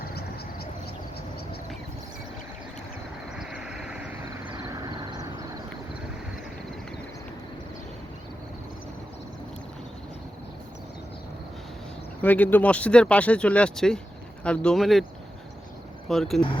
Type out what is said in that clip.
আমি কিন্তু মসজিদের পাশে চলে আসছি, আর 2 মিনিট পর কিন্তু।